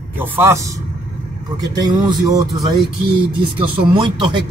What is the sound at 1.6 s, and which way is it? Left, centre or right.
Speech, centre.